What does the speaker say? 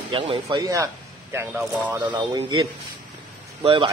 Gắn miễn phí ha. Càng đầu bò đầu là nguyên zin. B7.